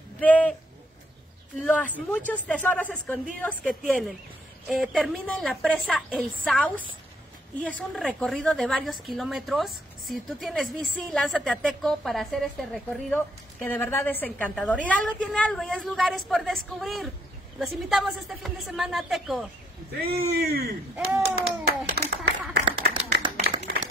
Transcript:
De los muchos tesoros escondidos que tienen. Termina en la presa El Sauz y es un recorrido de varios kilómetros. Si tú tienes bici, lánzate a Teco para hacer este recorrido que de verdad es encantador. Hidalgo tiene algo y es lugares por descubrir. Los invitamos este fin de semana a Teco. ¡Sí! ¡Eh!